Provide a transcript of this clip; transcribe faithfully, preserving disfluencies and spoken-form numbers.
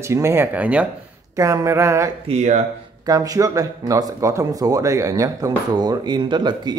chín mươi héc cả nhé. Camera ấy, thì cam trước đây nó sẽ có thông số ở đây cả nhé, thông số in rất là kỹ.